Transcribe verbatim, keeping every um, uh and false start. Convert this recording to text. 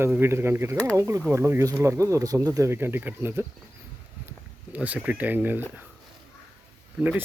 அது வீடு இருக்கான்னு கேட்டிருக்காங்க. அவங்களுக்கு ஓரளவு யூஸ்ஃபுல்லாக இருக்கும். இது ஒரு சொந்த தேவைக்காண்டி கட்டினது. செப்டிக் டேங்க் அது. பின்னாடி.